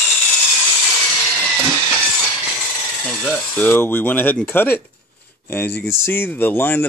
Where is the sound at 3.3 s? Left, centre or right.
Left.